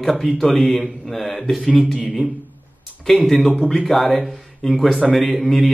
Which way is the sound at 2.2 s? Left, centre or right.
Right.